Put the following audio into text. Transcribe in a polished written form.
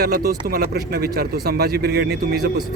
तोच तुम्हाला प्रश्न विचारतो. संभाजी ब्रिगेडने तुम्ही जे पुस्तक